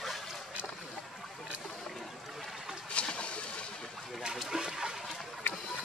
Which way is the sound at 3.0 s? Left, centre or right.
Left.